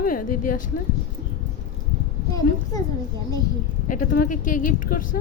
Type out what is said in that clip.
দিদি আসলে? এটা তোমাকে কে গিফট করছে?